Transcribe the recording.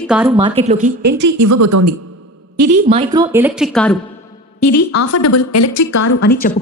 Car మార్కెట్లోకి entry ఇవ్వబోతోంది. ఇది micro electric car. ఇది affordable electric car అని.